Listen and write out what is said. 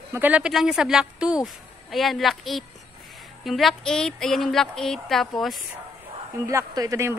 Magkalapit lang siya sa Block 2. Ayan, Block 8. Yung Block 8, ayan yung Block 8, tapos yung Block 2, ito na yung